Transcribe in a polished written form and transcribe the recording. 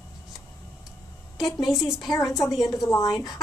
Get Maisie's parents on the end of the line.